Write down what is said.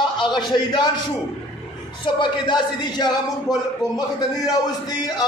هغه شهیدان شو، څه پکې داسې دي چې هغه مونږ په مخ ته نه راوستي.